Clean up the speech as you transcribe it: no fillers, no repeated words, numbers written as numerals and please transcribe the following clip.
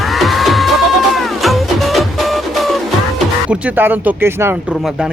కుర్చీ తాతను తొక్కేసిన అంటారు, మరి దానికి.